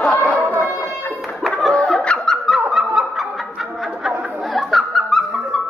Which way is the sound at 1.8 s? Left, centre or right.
Centre.